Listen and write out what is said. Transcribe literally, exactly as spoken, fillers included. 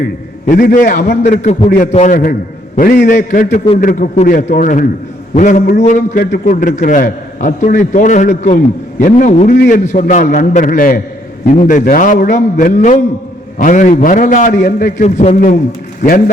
எதிரே அமர்ந்திருக்கக்கூடிய தோழர்கள், வெளியிலே கேட்டுக்கொண்டிருக்கக்கூடிய தோழர்கள், உலகம் முழுவதும் கேட்டுக்கொண்டிருக்கிற அத்துணை தோழர்களுக்கும் என்ன உறுதி என்று சொன்னால் நண்பர்களே, இந்த திராவிடம் வெல்லும், அதனை வரலாறு என்றைக்கும் சொல்லும். எந்த.